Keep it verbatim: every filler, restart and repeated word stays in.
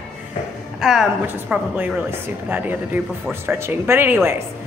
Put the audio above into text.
Um, which is probably a really stupid idea to do before stretching. But anyways.